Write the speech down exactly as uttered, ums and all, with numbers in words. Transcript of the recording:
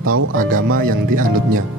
Atau agama yang dianutnya.